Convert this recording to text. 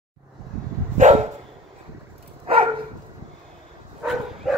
(no speech)